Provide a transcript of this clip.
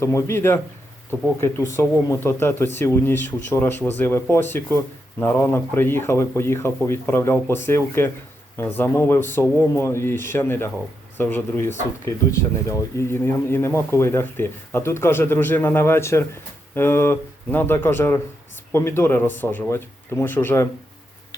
Автомобіля, то поки ту солому, то те, то цілу ніч вчора ж возили пасіку, на ранок приїхали, поїхав, повідправляв посилки, замовив солому і ще не лягав. Це вже другі сутки йдуть, ще не лягав. І нема коли лягти. А тут, каже, дружина на вечір, треба, каже, помідори розсаджувати, тому що вже.